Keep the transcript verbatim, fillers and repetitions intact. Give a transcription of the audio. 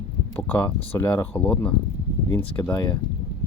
Поки соляра холодна, він скидає.